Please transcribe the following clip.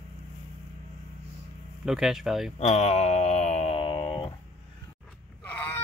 No cash value. Oh.